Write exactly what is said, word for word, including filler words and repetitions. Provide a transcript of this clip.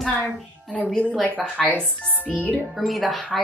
Time, and I really like the highest speed. For me, the highest